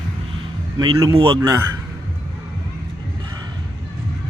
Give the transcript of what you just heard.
May lumuwag na.